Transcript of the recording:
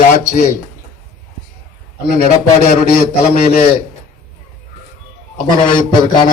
ஆட்சியை அண்ணன் எடப்பாடியாருடைய தலைமையிலே அமர வைப்பதற்கான.